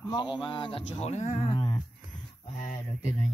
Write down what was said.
Haus mas cas tsis haus li.